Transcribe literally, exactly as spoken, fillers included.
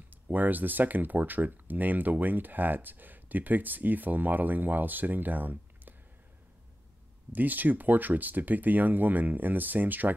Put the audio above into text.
Whereas the second portrait, named The Winged Hat, depicts Ethel modeling while sitting down. These two portraits depict the young woman in the same striking.